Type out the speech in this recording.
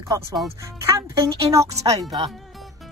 Cotswolds, camping in October.